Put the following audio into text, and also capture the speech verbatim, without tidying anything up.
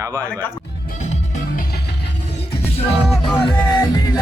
Bye bye.